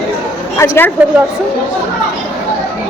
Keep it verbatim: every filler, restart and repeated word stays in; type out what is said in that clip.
আজকে আর ভোগ দর্শন।